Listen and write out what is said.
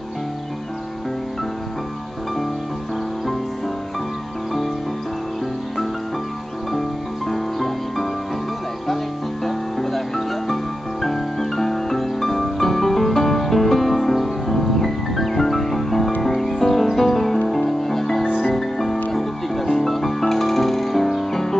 Nous, on n'avait pas réussi, hein. On n'avait rien. Ça se complique d'un coup, hein.